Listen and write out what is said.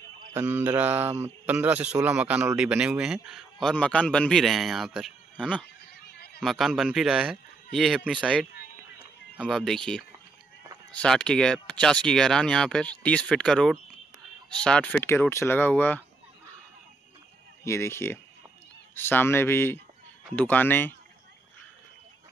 15 से 16 मकान ऑलरेडी बने हुए हैं और मकान बन भी रहे हैं यहाँ पर, है ना, मकान बन भी रहा है। ये है अपनी साइड। अब आप देखिए 60 की 50 की गहरान यहाँ पर, 30 फीट का रोड, 60 फीट के रोड से लगा हुआ। ये देखिए सामने भी दुकानें।